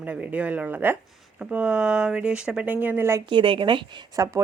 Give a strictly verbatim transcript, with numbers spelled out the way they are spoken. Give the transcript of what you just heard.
നമ്മുടെ വീഡിയോയിലുള്ളത്. അപ്പോൾ വീഡിയോ ഇഷ്ടപ്പെട്ടെങ്കിൽ ഒന്ന് ലൈക്ക് ചെയ്തേക്കണേ, സപ്പോർട്ട്.